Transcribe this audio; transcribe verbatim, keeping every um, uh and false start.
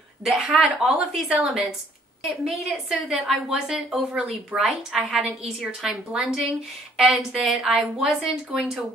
that had all of these elements, it made it so that I wasn't overly bright, I had an easier time blending, and that I wasn't going to